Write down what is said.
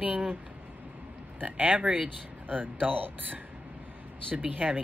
The average adult should be having